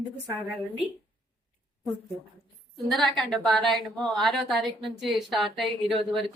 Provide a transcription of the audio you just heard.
ముందుకు సాగాలని కోరుతున్నాను. సుందరాకాండ పారాయణము 6వ తారీఖు నుంచి స్టార్ట్ అయ్యి ఈ రోజు వరకు.